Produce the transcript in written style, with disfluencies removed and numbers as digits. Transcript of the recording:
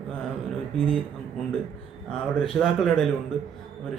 ഒരു ഭീതി ഉണ്ട്, അവരുടെ രക്ഷിതാക്കളുടെ ഇടയിലുണ്ട്.